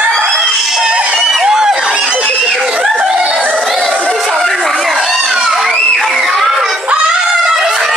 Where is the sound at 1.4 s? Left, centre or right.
Centre.